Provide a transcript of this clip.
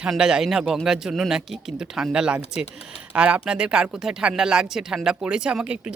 ঠান্ডা যায় না গঙ্গার জন্য নাকি, কিন্তু ঠান্ডা লাগছে। আর আপনাদের কার কোথায় ঠান্ডা লাগছে, ঠান্ডা পড়েছে, আমাকে একটু।